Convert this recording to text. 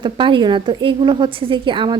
তো পারিও না। তো এগুলো হচ্ছে যে কি আমার।